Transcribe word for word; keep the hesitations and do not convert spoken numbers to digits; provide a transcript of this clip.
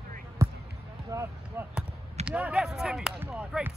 Yes, Timmy. Great.